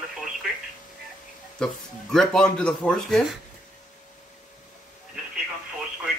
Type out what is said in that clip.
The Foursquare. The grip onto the foreskin? Just click on Foursquare.